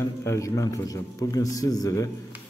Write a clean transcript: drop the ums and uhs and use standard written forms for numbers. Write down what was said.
Ercüment Hoca. Bugün sizlere